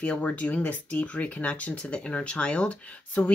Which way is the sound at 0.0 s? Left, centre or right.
Left.